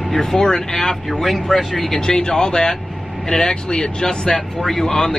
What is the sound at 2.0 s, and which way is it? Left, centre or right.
Speech, left.